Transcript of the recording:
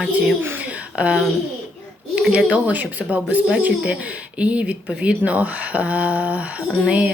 Для того, щоб себе обезпечити і, відповідно, не